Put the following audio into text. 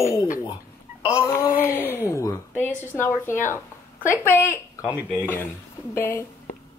Oh! Oh! Bae is just not working out. Clickbait! Call me Bagan. Bae.